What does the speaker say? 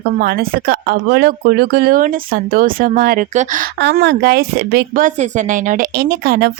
மனசுக்கு அவ்வளோ குளுகுளுன்னு சந்தோஷமாக இருக்குது. ஆமாம் guys, Bigg Boss season 9ஓட இன்னைக்கான.